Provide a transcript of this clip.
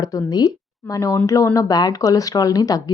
మన ఒంట్లో ఉన్న బ్యాడ్ కొలెస్ట్రాల్ని తగ్గిస్తుంది.